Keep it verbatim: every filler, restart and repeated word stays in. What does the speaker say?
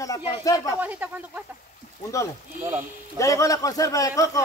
La conserva. ¿Esta bolsita cuánto cuesta? Un dólar. Un dólar. Ya llegó la conserva de coco.